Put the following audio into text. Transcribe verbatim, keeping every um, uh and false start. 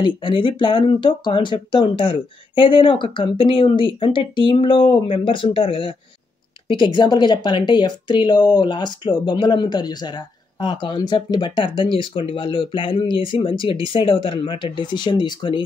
అనేది ప్లానింగ్తో, కాన్సెప్ట్తో ఉంటారు. ఏదైనా ఒక కంపెనీ ఉంది అంటే టీంలో మెంబర్స్ ఉంటారు కదా. మీకు ఎగ్జాంపుల్గా చెప్పాలంటే ఎఫ్ త్రీలో లాస్ట్లో బొమ్మలు అమ్ముతారు చూసారా, ఆ కాన్సెప్ట్ని బట్టి అర్థం చేసుకోండి. వాళ్ళు ప్లానింగ్ చేసి మంచిగా డిసైడ్ అవుతారనమాట, డెసిషన్ తీసుకొని.